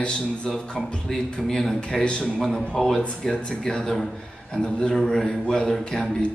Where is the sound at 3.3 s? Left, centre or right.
Left.